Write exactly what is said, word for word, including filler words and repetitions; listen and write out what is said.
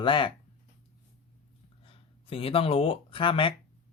แรก สิ่งที่ต้องรู้ค่า max.